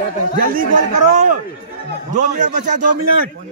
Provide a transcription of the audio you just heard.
जल्दी गोल करो, 2 मिनट बचा, 2 मिनट।